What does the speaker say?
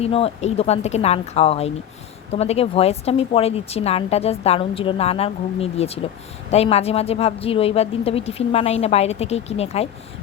দিনও এই দোকান থেকে নান খাওয়া হয়নি। তোমাদেরকে ভয়েসটা আমি পরে দিচ্ছি। নানটা জাস্ট দারুণ ছিল, নান আর ঘুগনি দিয়েছিল। তাই মাঝে মাঝে ভাবছি রবিবার দিন তো আমি টিফিন বানাই না, বাইরে থেকেই কিনে খাই।